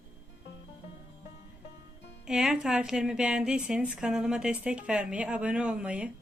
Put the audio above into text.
Eğer tariflerimi beğendiyseniz kanalıma destek vermeyi, abone olmayı,